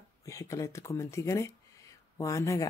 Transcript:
Wixii kaleeto commentigane waa annaga.